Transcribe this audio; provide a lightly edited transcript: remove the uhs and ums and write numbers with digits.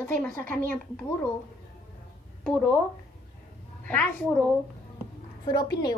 Eu sei, mas só que a minha furou. Furou? Rasgou. Furou. Furou pneu.